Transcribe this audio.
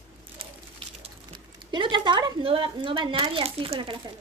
Creo que hasta ahora no va nadie así con la cara fea.